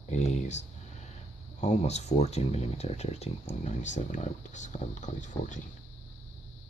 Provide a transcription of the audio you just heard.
Is almost 14 millimeter, 13.97, I would call it 14.